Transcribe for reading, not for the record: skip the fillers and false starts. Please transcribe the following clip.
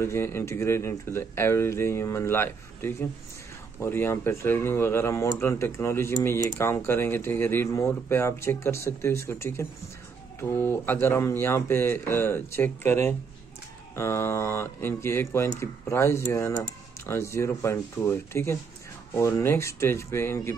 Integrate into the everyday human life, ठीक है। और यहाँ पे ट्रेवलिंग वगैरह मॉडर्न टेक्नोलॉजी में ये काम करेंगे, ठीक है। रीड मोड पे आप चेक कर सकते हो इसको, ठीक है। तो अगर हम यहाँ पे चेक करें इनकी एक कॉइन की प्राइस जो है ना 0.2 है, ठीक है। और नेक्स्ट स्टेज पे इनकी।